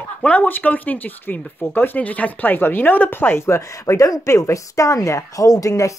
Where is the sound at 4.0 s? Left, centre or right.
Left.